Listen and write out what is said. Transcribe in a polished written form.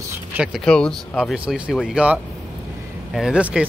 Check the codes, obviously, see what you got. And in this case,